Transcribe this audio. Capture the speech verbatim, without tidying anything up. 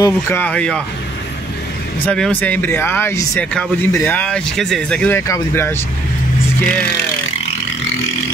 Novo carro aí, ó. Não sabemos se é embreagem, se é cabo de embreagem. Quer dizer, isso aqui não é cabo de embreagem. Isso aqui é...